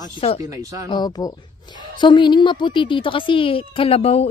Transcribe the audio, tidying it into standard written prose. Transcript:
60 na isa, no? Opo. So, meaning maputi dito kasi kalabaw.